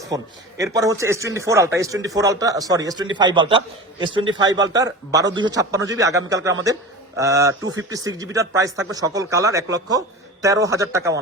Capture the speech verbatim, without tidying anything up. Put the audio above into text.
Phone. এরপরে হচ্ছে S twenty four Ultra, S twenty four Ultra, sorry, S twenty five Ultra. S twenty five আলট্রার বারো দুশো ছাপ্পান্ন GB আগামীকালকে আমাদের two fifty six জিবিটার price থাকবে সকল কালার এক লক্ষ তেরো হাজার টাকা।